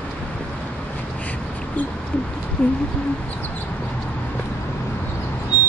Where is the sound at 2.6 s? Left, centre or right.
Centre.